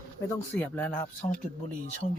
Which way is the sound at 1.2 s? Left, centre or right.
Centre.